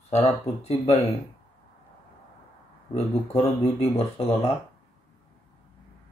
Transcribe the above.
ସାରା ପୃଥିବୀ ପାଇଁ ଗୋଟେ ଦୁଃଖର ଦୁଇଟି ବର୍ଷ ଗଲା।